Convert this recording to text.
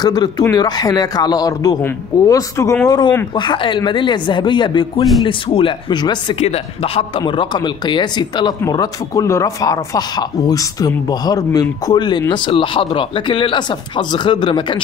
خضر التوني راح هناك على أرضهم ووسط جمهورهم وحقق الميداليه الذهبية بكل سهولة. مش بس كده، ده حطم الرقم القياسي 3 مرات في كل رفعه رفعها وسط انبهار من كل الناس اللي حاضره. لكن للأسف حظ خضر ما كانش.